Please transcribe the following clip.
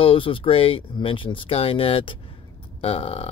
Was great. Mentioned Skynet.